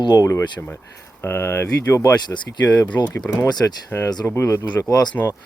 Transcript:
Уловлювачами. Відео бачите, скільки бджолки приносять, зробили дуже класно.